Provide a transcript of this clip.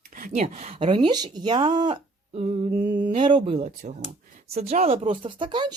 Ні, раніше я не робила цього. Саджала просто в стаканчик.